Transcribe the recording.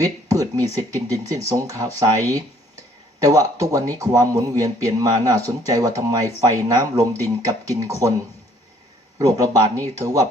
วิตพืชมีสิทธิ์กินดินสิ้นสงสัย แต่ว่าทุกวันนี้ความหมุนเวียนเปลี่ยนมาน่าสนใจว่าทำไมไฟน้ำลมดินกับกินคน โรคระบาดนี้ถือว่า